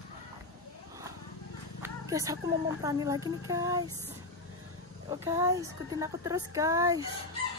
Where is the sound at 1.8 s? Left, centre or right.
Centre.